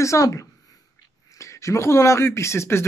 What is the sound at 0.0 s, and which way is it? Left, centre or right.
Speech, left.